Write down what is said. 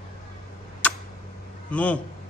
No.